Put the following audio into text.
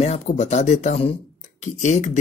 मैं आपको बता देता हूँ कि एक।